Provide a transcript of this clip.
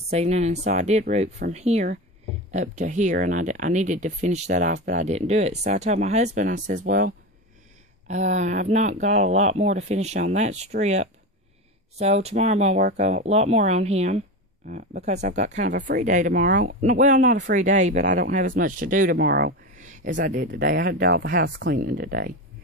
This evening, and so I did root from here up to here, and I needed to finish that off, but I didn't do it. So I told my husband, I says, well, I've not got a lot more to finish on that strip, so tomorrow I'm going to work a lot more on him because I've got kind of a free day tomorrow. Well, not a free day, but I don't have as much to do tomorrow as I did today. I had all the house cleaning today.